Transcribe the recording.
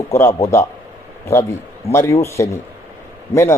శుక్ర, బుధ, రవి మరియు శని. మీన.